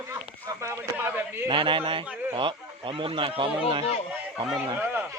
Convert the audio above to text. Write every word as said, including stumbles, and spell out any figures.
กลับมามันจะมาแบบนี้ นายนายนายขอขอมุมหน่อยขอมุมหน่อยขอมุมหน่อย